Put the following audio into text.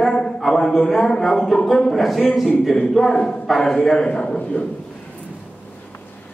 Abandonar la autocomplacencia intelectual para llegar a esta cuestión.